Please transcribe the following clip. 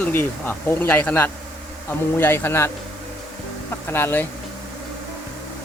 งดี โพงใหญ่ขนาด หมู่ใหญ่ขนาด นักขนาดเลย